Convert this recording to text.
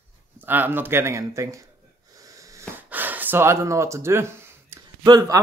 I'm not getting anything. So I don't know what to do. But I